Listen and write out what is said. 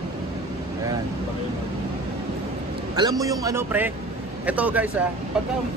Ayan. Alam mo yung ano, pre? Ito guys ah, pagka